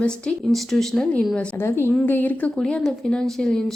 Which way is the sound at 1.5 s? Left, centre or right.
Left.